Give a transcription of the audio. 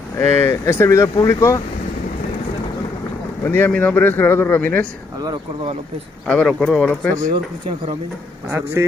¿Es servidor público? Buen día, mi nombre es Gerardo Ramírez. Álvaro Córdoba López. Álvaro Córdoba López. Servidor Cristian Jaramillo. Ah, sí.